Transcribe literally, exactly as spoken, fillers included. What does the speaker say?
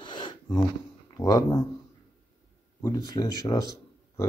Ну, ладно. Будет в следующий раз.